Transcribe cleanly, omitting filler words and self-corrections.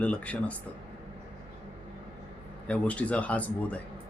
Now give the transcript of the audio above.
लक्षण असतं. या गोष्टीचा हाच बोध आहे.